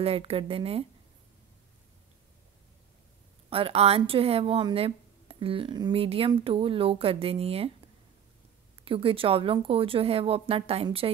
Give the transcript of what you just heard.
Add कर देने हैं और आंच जो है वो हमने medium to low कर देनी है, क्योंकि चावलों को जो है वो अपना टाइम चाहिए।